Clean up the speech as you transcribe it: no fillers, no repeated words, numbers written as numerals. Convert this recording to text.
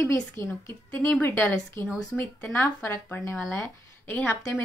भी स्किन हो, कितनी भी डल स्किन हो, उसमें इतना फ़र्क पड़ने वाला है। लेकिन हफ्ते में।